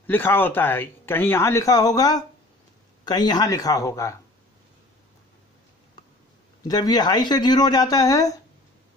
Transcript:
लिखा होता है, कहीं यहाँ लिखा होगा, कहीं यहाँ लिखा होगा। जब ये हाई से जीरो जाता है।